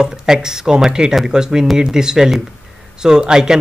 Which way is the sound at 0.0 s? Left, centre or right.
Centre.